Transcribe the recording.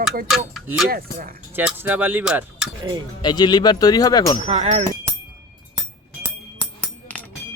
চেঁচড়া বা লিভার। এই যে লিভার তৈরি হবে এখন। হ্যাঁ।